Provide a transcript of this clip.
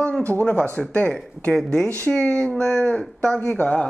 부분을 봤을 때 이렇게 내신을 따기가